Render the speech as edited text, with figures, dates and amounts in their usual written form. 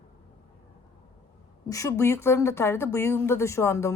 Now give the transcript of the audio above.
Şu bıyıklarım da terledi. Bıyığımda da şu anda.